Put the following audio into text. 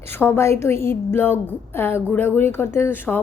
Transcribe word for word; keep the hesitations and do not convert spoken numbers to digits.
সবাই তো ঈদ ব্লগ ঘোরাঘুরি করতে সব।